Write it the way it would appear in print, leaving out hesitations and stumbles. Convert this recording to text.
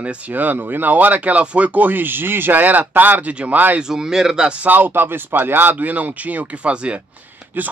Nesse ano, e na hora que ela foi corrigir já era tarde demais, o merdaçal estava espalhado e não tinha o que fazer.